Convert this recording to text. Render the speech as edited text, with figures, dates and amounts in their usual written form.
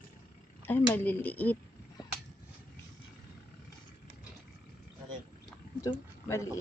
Ay, maliliit. Alin? Ito, maliit.